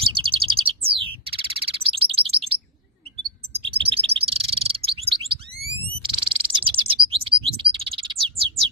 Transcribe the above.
(no speech)